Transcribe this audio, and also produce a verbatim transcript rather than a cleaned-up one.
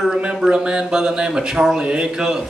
Remember a man by the name of Charlie Acuff?